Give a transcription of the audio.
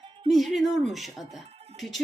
Mihrinur'muş adı. Küçük.